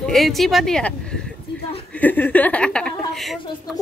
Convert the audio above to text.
এই চিপা দিয়া।